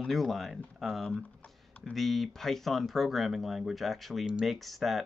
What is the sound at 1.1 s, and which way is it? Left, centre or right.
Typing, centre.